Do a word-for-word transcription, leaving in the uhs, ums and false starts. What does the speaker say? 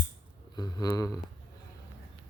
อือฮึ